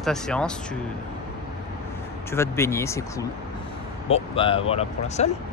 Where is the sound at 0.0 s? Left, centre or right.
Centre.